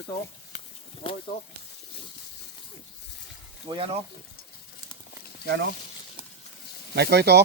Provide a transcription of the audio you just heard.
Ito. Oh, ito. Oh, yan oh. Yan oh. Ito.